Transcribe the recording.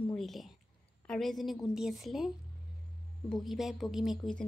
মৰিলে। আৰু এজনী গুণ্ডি আছিলে, বগী বাই বগী মেকুৰীজনী।